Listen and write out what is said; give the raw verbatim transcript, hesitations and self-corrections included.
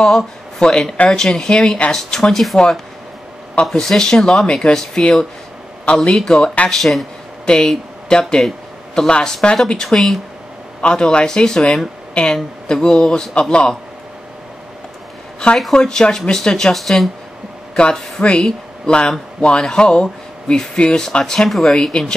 Call for an urgent hearing as twenty-four opposition lawmakers feel a legal action they dubbed it the last battle between authoritarianism and the rules of law. High Court Judge Mister Justin Godfrey Lam Wan Ho refused a temporary injunction.